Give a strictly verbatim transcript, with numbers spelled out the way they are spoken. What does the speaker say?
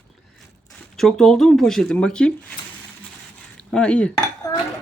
Çok doldu mu poşetin bakayım? Ha, iyi.